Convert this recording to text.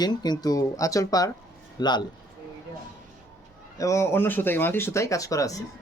কিন্তু আঁচল পাড় লাল এবং অন্য সুতাই, মাল্টি সুতাই কাজ করা আছে।